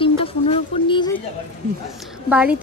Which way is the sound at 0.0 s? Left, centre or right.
Centre.